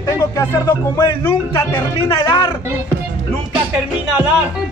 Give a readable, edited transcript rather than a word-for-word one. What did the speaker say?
Tengo que hacerlo como él, nunca termina el ar. Nunca termina el ar.